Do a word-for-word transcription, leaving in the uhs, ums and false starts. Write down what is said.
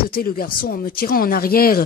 Jetai le garçon en me tirant en arrière.